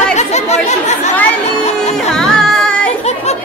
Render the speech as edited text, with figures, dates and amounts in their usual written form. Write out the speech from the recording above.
Support Smiley! Hi!